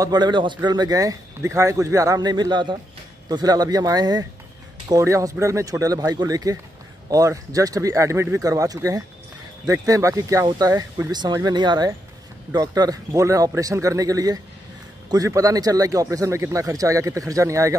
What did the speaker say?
बहुत बड़े बड़े हॉस्पिटल में गए, दिखाए, कुछ भी आराम नहीं मिल रहा था। तो फिलहाल अभी हम आए हैं कौड़िया हॉस्पिटल में छोटे वाले भाई को लेके, और जस्ट अभी एडमिट भी करवा चुके हैं। देखते हैं बाकी क्या होता है, कुछ भी समझ में नहीं आ रहा है। डॉक्टर बोल रहे हैं ऑपरेशन करने के लिए, कुछ भी पता नहीं चल रहा है कि ऑपरेशन में कितना खर्चा आएगा, कितना खर्चा नहीं आएगा।